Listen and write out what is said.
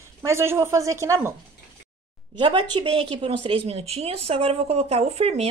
Mas hoje eu vou fazer aqui na mão. Já bati bem aqui por uns 3 minutinhos, agora eu vou colocar o fermento.